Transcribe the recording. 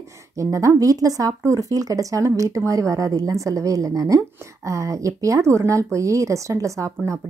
என்ன தான் வீட்டில் சாப்பிட்டு ஒரு ஃபீல் கிடைச்சாலும் வீட்டு மாதிரி வராது, இல்லைன்னு சொல்லவே இல்லை நான். எப்பயாவது ஒரு நாள் போய் ரெஸ்டாரண்ட்டில் சாப்பிட்ணும்.